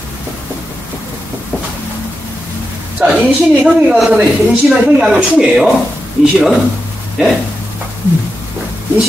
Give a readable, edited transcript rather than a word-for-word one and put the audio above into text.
자, 인신이 형이 같은데 인신은 형이 아니고 충이에요. 인신은. 예? 인신.